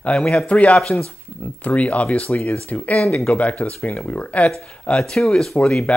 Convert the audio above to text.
And we have three options. Three obviously is to end and go back to the screen that we were at. Two is for the